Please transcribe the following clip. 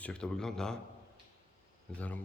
Jak to wygląda?